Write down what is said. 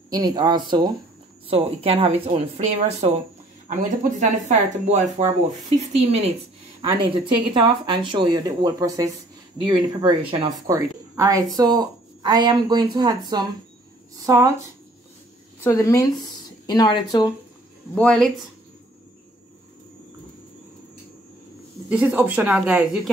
in it also, so it can have its own flavor. So I'm going to put it on the fire to boil for about 15 minutes and then to take it off and show you the whole process during the preparation of curry. Alright, so I am going to add some salt to the mince in order to boil it. This is optional, guys. You